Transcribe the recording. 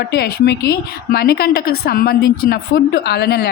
యష్మికి మణికంఠకు సంబంధించిన ఫుడ్ అలానే.